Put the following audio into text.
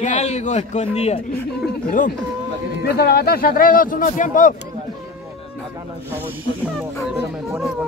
Algo escondía. Perdón. Empieza la batalla, 3, 2, 1, tiempo. Acá no hay favoritismo, pero me ponen con